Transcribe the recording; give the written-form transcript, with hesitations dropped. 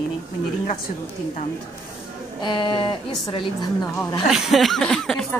Quindi ringrazio tutti intanto. Io sto realizzando ora questa.